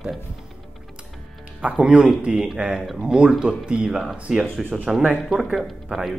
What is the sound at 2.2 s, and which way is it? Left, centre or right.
Speech, centre.